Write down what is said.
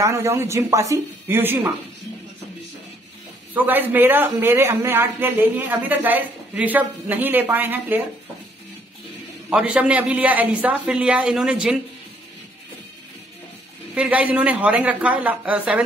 हो जाऊंगी gym Pasi योशिमा। So guys मेरे हमने 8 प्लेयर ले लिए। अभी तक गाइज ऋषभ नहीं ले पाए हैं प्लेयर, और ऋषभ ने अभी लिया एलिसा, फिर लिया इन्होंने जिन, फिर गाइज इन्होंने हॉरेंग रखा है 7।